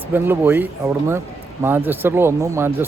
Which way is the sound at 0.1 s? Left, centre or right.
Centre.